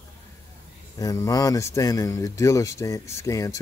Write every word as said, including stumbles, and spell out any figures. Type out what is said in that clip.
And my understanding, the dealer scan